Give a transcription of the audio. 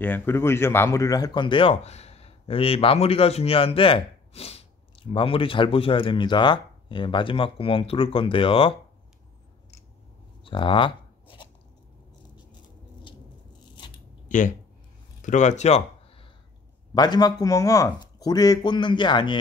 예, 그리고 이제 마무리를 할 건데요. 이 마무리가 중요한데 마무리 잘 보셔야 됩니다. 예, 마지막 구멍 뚫을 건데요. 자, 예, 들어갔죠? 마지막 구멍은 고리에 꽂는 게 아니에요.